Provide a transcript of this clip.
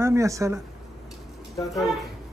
يا سلام.